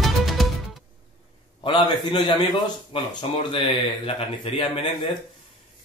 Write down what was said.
Hola vecinos y amigos, bueno, somos de la carnicería en Menéndez.